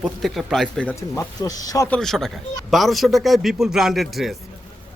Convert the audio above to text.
প্রত্যেকটা প্রাইস পেয়ে যাচ্ছেন মাত্র 1700 টাকায়। 1200 টাকায় বিপুল ব্র্যান্ডের ড্রেস।